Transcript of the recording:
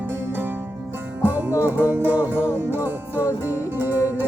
Allah Allah Allah da diyelim.